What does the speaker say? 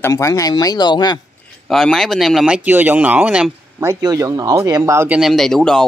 Tầm khoảng hai mấy lô ha. Rồi máy bên em là máy chưa dọn nổ anh em. Máy chưa dọn nổ thì em bao cho anh em đầy đủ đồ.